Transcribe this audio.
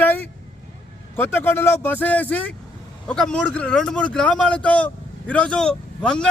కొత్తకొండలో బస చేసి ఒక 2-3 గ్రామాలతో ఈరోజు వంగ.